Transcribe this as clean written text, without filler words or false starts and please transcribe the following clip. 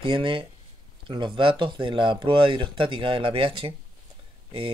Tiene los datos de la prueba hidrostática de la pH.